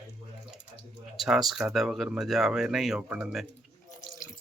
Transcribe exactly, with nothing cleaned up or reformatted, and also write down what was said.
છાશ ખાધા વગર મજા આવે નહીં આપણને.